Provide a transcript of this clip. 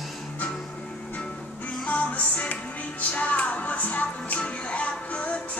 Mama said to me, child, what's happened to your appetite?